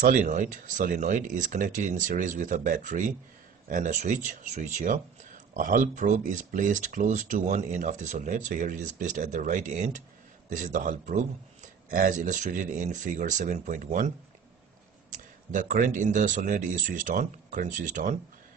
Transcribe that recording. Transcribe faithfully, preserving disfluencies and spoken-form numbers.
Solenoid, solenoid is connected in series with a battery and a switch, switch here. A Hall probe is placed close to one end of the solenoid. So here it is placed at the right end. This is the Hall probe as illustrated in figure seven point one. The current in the solenoid is switched on, current switched on.